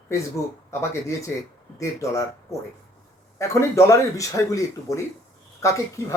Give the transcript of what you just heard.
Facebook আমাকে দিয়েছে $1.5 করে। এখন এই ডলারের বিষয়গুলি একটু বলি, কাকে কীভাবে।